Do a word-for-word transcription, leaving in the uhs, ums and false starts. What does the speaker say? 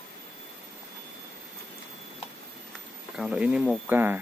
Kalau ini mocha.